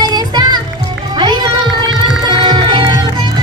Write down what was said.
でした。ありがとうございました。